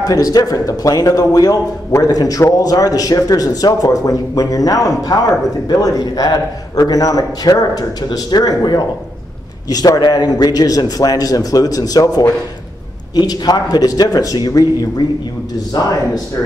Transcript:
Cockpit is different. The plane of the wheel, where the controls are, the shifters, and so forth. When you're now empowered with the ability to add ergonomic character to the steering wheel, you start adding ridges and flanges and flutes and so forth. Each cockpit is different, so you design the steering.